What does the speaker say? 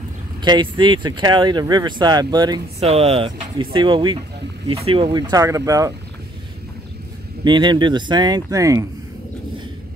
KC to Cali to Riverside, buddy. So you see what we're talking about. Me and him do the same thing.